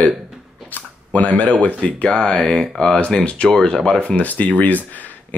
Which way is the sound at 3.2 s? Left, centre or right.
Left.